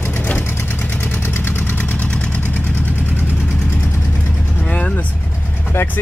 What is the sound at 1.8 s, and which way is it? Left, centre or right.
Engine, left.